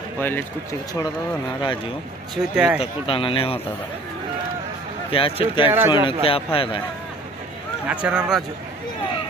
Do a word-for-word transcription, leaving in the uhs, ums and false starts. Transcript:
पहले कुछ छोड़ता था ना राजू, छोटा है। तो कुटाना नहीं होता था। क्या छिटका छोड़ने क्या फायदा है? आचरण राजू।